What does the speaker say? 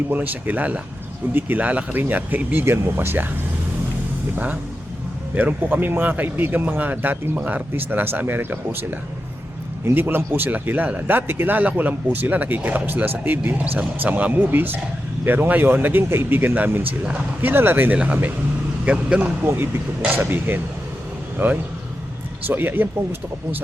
Mo lang siya kilala, kundi kilala ka rin niya at kaibigan mo pa siya. Di ba? Meron po kaming mga kaibigan, mga dating mga artista, nasa Amerika po sila. Hindi ko lang po sila kilala. Dati kilala ko lang po sila, nakikita ko sila sa TV, sa mga movies. Pero ngayon, naging kaibigan namin sila. Kilala rin nila kami. Ganun po ang ibig ko pong sabihin. Okay? So, yan po ang gusto ko pong